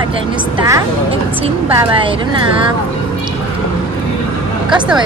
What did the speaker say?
हटाइनुहोस् त एकछिन बाबा, हेरौँ न कस्तो भयो।